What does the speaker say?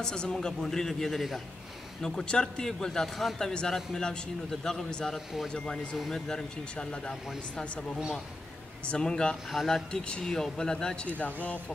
سره زمونږ بونډري لګېدلې ده، نو که چرته ګلداد خان ته وزارت ملاو شي، نو د دغه وزارت په وجه باندې زه امید لرم چې انشاءالله د افغانستان سره به هم زمونږ حالات ټیک شي. او بله دا چې د هغه په.